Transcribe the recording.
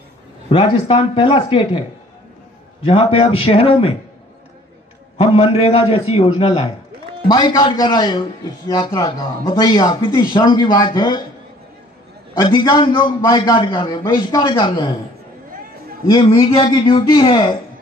राजस्थान पहला स्टेट है जहां पे अब शहरों में हम मनरेगा जैसी योजना लाए। बाइकाट कर रहे हैं इस यात्रा का, बताइए आप कितनी शर्म की बात है। अधिकांश लोग बाइकाट कर रहे हैं, बहिष्कार कर रहे हैं। ये मीडिया की ड्यूटी है।